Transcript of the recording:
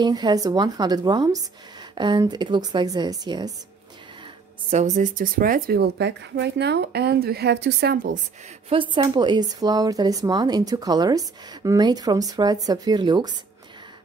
Has 100 grams and it looks like this, yes. So these two threads we will pack right now, and we have two samples. First sample is Flower Talisman in two colors, made from thread Sapfir Lux.